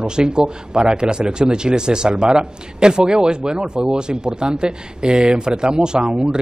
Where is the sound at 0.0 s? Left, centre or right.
Right.